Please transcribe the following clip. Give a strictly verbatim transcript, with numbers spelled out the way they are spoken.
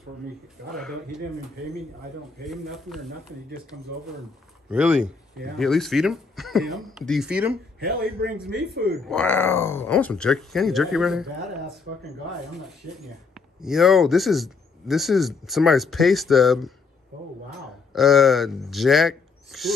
For me. God, I don't. He didn't even pay me. I don't pay him nothing or nothing. He just comes over and. Really? Yeah. You at least feed him? Him? Do you feed him? Hell, he brings me food. Wow. I want some jerky. Can you jerky right here? Badass fucking guy. I'm not shitting you. Yo, this is this is somebody's pay stub. Oh wow. Uh, Jack.